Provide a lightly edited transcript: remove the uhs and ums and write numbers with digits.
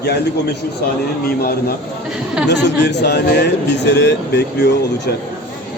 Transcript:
Geldik o meşhur sahnenin mimarına. Nasıl bir sahne bizleri bekliyor olacak?